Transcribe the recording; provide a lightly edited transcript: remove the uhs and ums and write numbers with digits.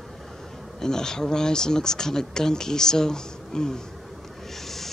And the horizon looks kind of gunky, so.